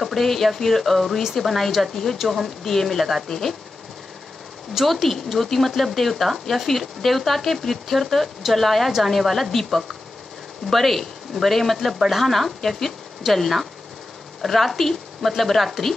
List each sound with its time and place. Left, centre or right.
0.0 s speech: centre
4.8 s speech: centre